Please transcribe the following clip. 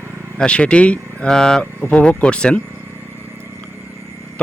সেটিই উপভোগ করছেন।